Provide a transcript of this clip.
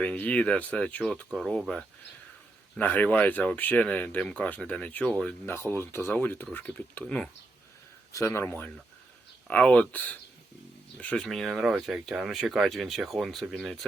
Він їде, все чітко робить. Нагрівається взагалі, не димка ж ніде нічого. На холодну то заводі трошки під. Ну, все нормально. А от щось мені не подобається, як тягне. Ну, ще кажуть, він ще хон собі не це.